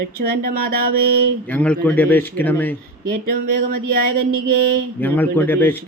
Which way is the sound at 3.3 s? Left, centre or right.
Right.